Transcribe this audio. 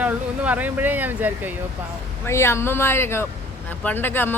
ഉള്ളൂ എന്ന് പറയുമ്പോഴേ ഞാൻ വിചാരിക്കും അയ്യോ പാവം. ഈ അമ്മമാരൊക്കെ പണ്ടൊക്കെ അമ്മ.